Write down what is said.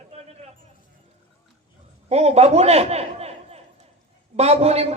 હું બાબુ ને બાબુની.